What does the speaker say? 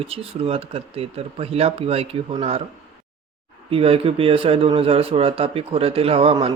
ची सुरुवात करते. तर पहिला PYQ होणार PYQ PSI 2016, Tapi खोऱ्यातील हवामान.